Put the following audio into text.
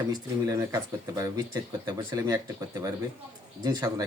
স্ত্রী মিলনের কাজ করতে পারবে, বিচ্ছেদ করতে পারবে, ছেলে মেয়ে একটা করতে পারবে, জিন সাধনা।